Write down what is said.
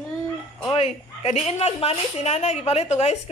Oy, kadiin magmani si Nana gipalit og ice.